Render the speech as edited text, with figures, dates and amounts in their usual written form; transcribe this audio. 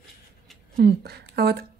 А вот.